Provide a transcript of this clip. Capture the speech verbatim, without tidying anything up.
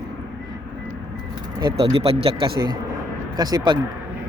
Ito, di padjak kasi. Kasi pag